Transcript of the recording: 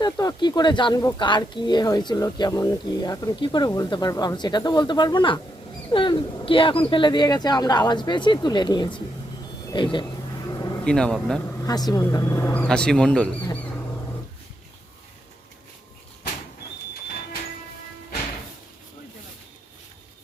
তো কি করে জানবো কার কি এ হয়েছিল, কেমন কি, এখন কি করে বলতে পারবো? আমি সেটা তো বলতে পারবো না। কে এখন ফেলে দিয়ে গেছে, আমরা আওয়াজ পেয়েছি, তুলে নিয়েছি, এই যে। কি নাম আপনার? হাসি মণ্ডল। হাসি মণ্ডল। হ্যাঁ।